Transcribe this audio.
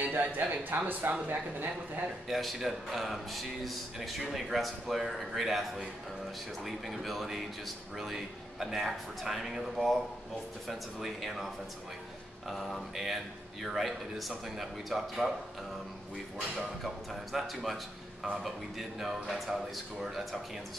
And Devin, Thomas found the back of the net with the header. Yeah, she did. She's an extremely aggressive player, a great athlete. She has leaping ability, just really a knack for timing of the ball, both defensively and offensively. And you're right, it is something that we talked about. We've worked on a couple times, not too much, but we did know that's how they scored. That's how Kansas